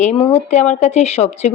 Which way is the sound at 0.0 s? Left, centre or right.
Left.